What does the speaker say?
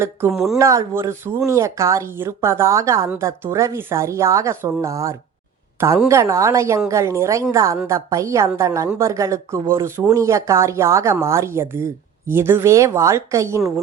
முன்னால் ஒரு சூனியக்காரி இருப்பதாக அந்த துறவி சரியாக சொன்னார். தங்க நாணயங்கள் நிறைந்த அந்த பை அந்த நண்பர்களுக்கு ஒரு சூனியக்காரியாக மாறியது. இதுவே வாழ்க்கையின்.